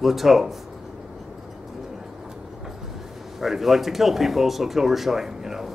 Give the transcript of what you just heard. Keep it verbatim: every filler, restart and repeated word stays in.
Latov. Right, if you like to kill people, so kill Rishayim, you know.